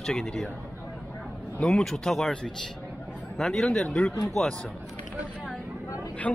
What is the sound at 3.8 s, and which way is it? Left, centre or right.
Speech, centre.